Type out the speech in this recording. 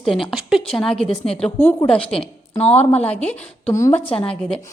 ಅಷ್ಟು ಚೆನ್ನಾಗಿದೆ ಸ್ನೇಹಿತರೆ. ಹೂ ಕೂಡ ಅಷ್ಟೇ ನಾರ್ಮಲ್ ಆಗಿ ತುಂಬ ಚೆನ್ನಾಗಿದೆ.